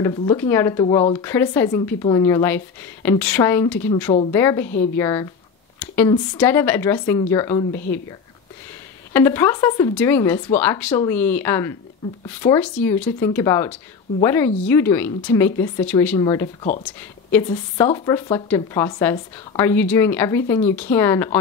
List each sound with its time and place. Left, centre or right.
0.0 s speech: centre
3.9 s a woman's voice: centre
9.1 s speech: centre
17.7 s speech: centre